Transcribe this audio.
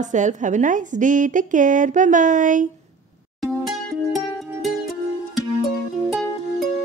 Self. Have a nice day. Take care. Bye bye.